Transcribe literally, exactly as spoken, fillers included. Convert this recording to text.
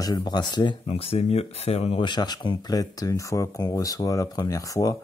Le bracelet. Donc c'est mieux faire une recharge complète une fois qu'on reçoit la première fois.